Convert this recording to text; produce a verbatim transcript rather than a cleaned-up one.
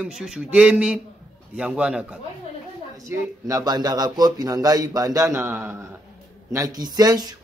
Mosusu deux mille, yango wana kaka. Nabandaka kopi na ngai banda na, na Kisensu.